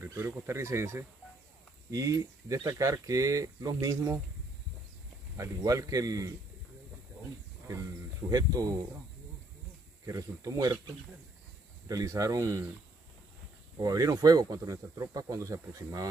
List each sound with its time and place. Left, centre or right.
0.5 s speech: right
1.9 s speech: right
5.4 s a man's voice: right
8.3 s a man's voice: right
10.0 s speech: right
11.9 s a man's voice: right
13.7 s speech: right